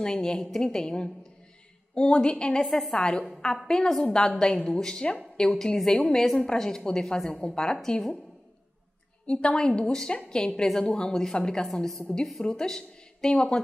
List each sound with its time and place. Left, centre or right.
0.0 s a woman's voice: centre
2.7 s a woman's voice: centre
3.0 s a woman's voice: centre
9.2 s a woman's voice: left
11.6 s a woman's voice: centre